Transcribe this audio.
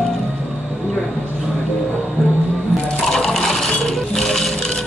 음료랑 같이 주문할게요.